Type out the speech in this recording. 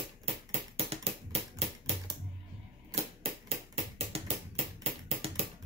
(no speech)